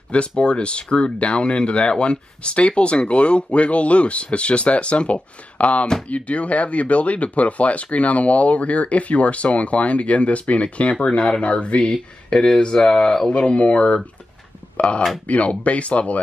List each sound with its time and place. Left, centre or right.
0.4 s speech: left
13.5 s speech: left